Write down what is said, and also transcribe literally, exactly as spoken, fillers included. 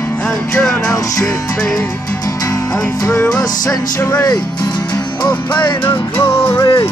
And Colonel Shippey, and through a century of pain and glory.